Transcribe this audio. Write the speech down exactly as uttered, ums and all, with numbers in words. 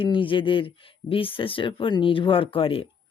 নিজেদের বিশ্বাসের উপর নির্ভর করে।